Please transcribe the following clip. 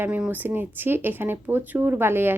আমি মুছে নিচ্ছি। এখানে প্রচুর বালি।